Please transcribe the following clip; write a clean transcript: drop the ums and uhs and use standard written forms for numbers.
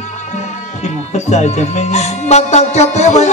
พิมพ์เข้าใจจ้ะแม่ បានតាំងចិត្តទេ។